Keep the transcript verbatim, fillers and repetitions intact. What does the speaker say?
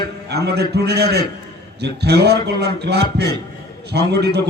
আমাদের টুনিঘাটের যে খেলোয়াড় কল্যাণ ক্লাবকে সংগঠিত।